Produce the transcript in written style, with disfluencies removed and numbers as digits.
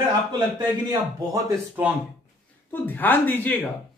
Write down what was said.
अगर आपको लगता है कि नहीं आप बहुत स्ट्रांग हैं, तो ध्यान दीजिएगा।